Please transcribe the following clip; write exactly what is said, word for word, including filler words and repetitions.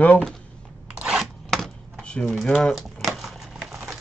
Go. See what we got.